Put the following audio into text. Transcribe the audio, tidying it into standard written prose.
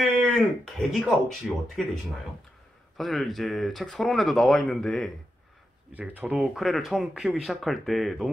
계기가 혹시 어떻게 되시나요? 사실 이제 책 서론에도 나와 있는데 이제 저도 크레를 처음 키우기 시작할 때 너무